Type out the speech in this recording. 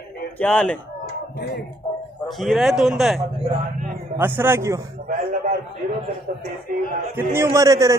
क्या हाल है? खीरा है, दोंदा है? असरा क्यों? कितनी उम्र है तेरे?